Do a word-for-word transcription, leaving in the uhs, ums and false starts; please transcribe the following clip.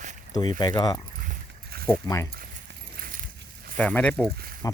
ตุยไปก็ ปลูกใหม่ แต่ไม่ได้ปลูกมะ